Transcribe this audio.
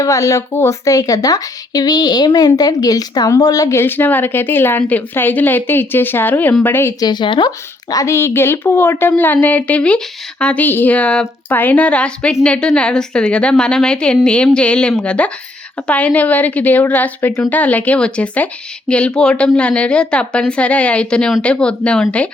వాళ్ళకు వస్తాయి కదా. ఇవి ఏమైందంటే తంబోలా గెలిచిన వారికైతే ఇలాంటి ప్రైజులు అయితే ఇచ్చేశారు, ఎంబడే ఇచ్చేశారు. అది గెలుపు ఓటములు అనేటివి అది పైన రాసి పెట్టినట్టు నడుస్తుంది కదా, మనమైతే ఏం చేయలేము కదా. పైన ఎవరికి దేవుడు రాసి పెట్టుంటే అలాగే వచ్చేస్తాయి. గెలుపు ఓటములు అనేది తప్పనిసరి అవుతూనే ఉంటాయి, పోతూనే ఉంటాయి.